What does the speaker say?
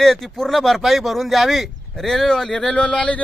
ती पूर्ण भरपाई भरून द्यावी. रेल्वेवाले.